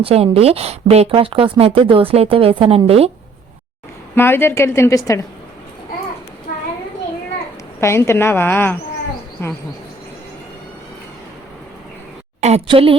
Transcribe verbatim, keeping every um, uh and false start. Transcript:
చేయండి. బ్రేక్ఫాస్ట్ కోసం అయితే దోశలు అయితే వేసానండి. మావి దగ్గరికి వెళ్ళి తినిపిస్తాడు. పైన తిన్నావా? ఆహా. యాక్చువల్లీ.